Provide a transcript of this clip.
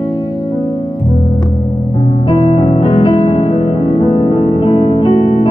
(no speech)